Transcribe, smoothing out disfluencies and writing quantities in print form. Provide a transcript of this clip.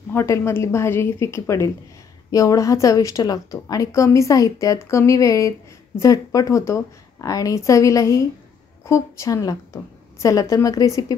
हॉटेलमधली भाजी ही फिकी पडेल एवढा हा चविष्ट लागतो आणि कमी साहित्यात कमी वेळेत झटपट होतो आणि चवीलाही खूप छान लागतो. चला तर मग रेसिपी.